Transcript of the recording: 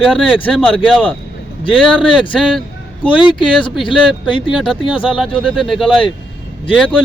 تے ہرنیک سنگھ مر گیا وا۔ جے ہرنیک سنگھ کوئی کیس پچھلے 35 38 سالاں چ اوہدے تے نکل آئے، جے کوئی۔